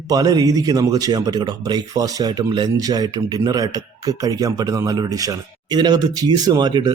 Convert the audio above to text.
പല രീതിക്ക് നമുക്ക് ചെയ്യാൻ പറ്റും കേട്ടോ. ബ്രേക്ക്ഫാസ്റ്റ് ആയിട്ടും ലഞ്ചായിട്ടും ഡിന്നറായിട്ടൊക്കെ കഴിക്കാൻ പറ്റുന്ന നല്ലൊരു ഡിഷാണ്. ഇതിനകത്ത് ചീസ് മാറ്റിയിട്ട്